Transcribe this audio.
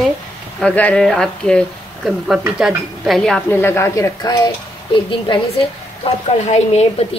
अगर आपके पपीता पहले आपने लगा के रखा है एक दिन पहले से, तो आप कढ़ाई में, पतीले।